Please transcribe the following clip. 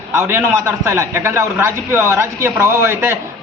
ಅವ್ರೇನು ಮಾತಾಡಿಸ್ತಾ ಇಲ್ಲ. ಯಾಕಂದ್ರೆ ಅವ್ರಿಗೆ ರಾಜಕೀಯ ಪ್ರಭಾವ ಐತೆ.